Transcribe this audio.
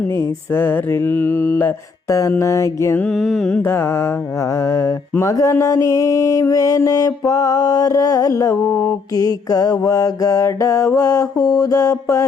ನಿಸರಿಲ್ಲ ತನಗೆಂದ. ಮಗನ ನೀವೇನೆ ಪಾರಲೌಕಿಕವಗಡಬಹುದ.